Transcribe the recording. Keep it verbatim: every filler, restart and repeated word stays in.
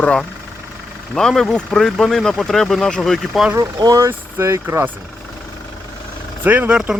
Нами був придбаний на потреби нашого екіпажу ось цей красень. Цей інвертор.